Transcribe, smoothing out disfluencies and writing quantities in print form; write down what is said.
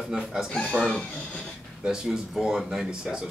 Neff has confirmed that she was born 96, so.